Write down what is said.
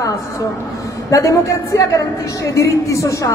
Basso. La democrazia garantisce diritti sociali.